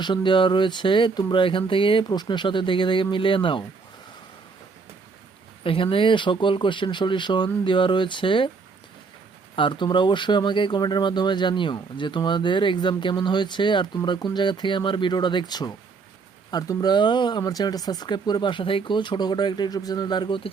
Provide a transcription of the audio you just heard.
দেওয়া রয়েছে, তোমরা এখান থেকে প্রশ্নের সাথে দেখে দেখে মিলিয়ে নাও। এখানে সকল কোশ্চেন সলিউশন দেওয়া রয়েছে। আর তোমরা অবশ্যই আমাকে কমেন্টের মাধ্যমে জানিও যে তোমাদের এক্সাম কেমন হয়েছে আর তোমরা কোন জায়গা থেকে আমার ভিডিওটা দেখছো। আর তোমরা আমার চ্যানেলটা সাবস্ক্রাইব করে পাশে থাকো। ছোটোখাটো একটা ইউটিউব চ্যানেল দাঁড় করতে।